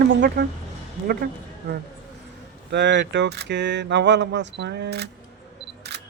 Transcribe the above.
ముంగట ముంగట. Right, okay, నవ్వాలమ్మా, smile.